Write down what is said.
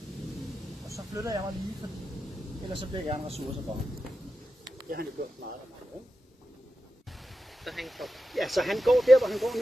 Og så flytter jeg mig lige, fordi ellers så bliver jeg en ressource for ham. Det har han jo gjort meget af mig. Så han går. Ja, så han går der, hvor han går nu.